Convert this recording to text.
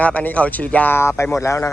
ครับ อันนี้เขาฉีดยาไปหมดแล้วนะ